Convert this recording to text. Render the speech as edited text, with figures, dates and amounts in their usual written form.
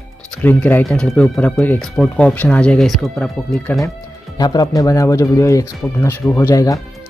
तो स्क्रीन के right hand side पे ऊपर आपको एक एक्सपोर्ट का ऑप्शन आ जाएगा, इसके ऊपर आपको क्लिक करना है। यहाँ पर आपने बना हुआ जो वीडियो है एक्सपोर्ट होना शुरू हो जाएगा।